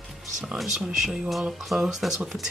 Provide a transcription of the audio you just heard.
So I just want to show you all up close. That's what the